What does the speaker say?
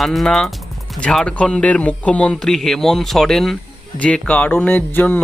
না ঝাড়খণ্ডের মুখ্যমন্ত্রী হেমন্ত সরেন, যে কারণের জন্য।